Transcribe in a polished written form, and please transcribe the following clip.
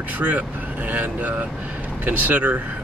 Trip and consider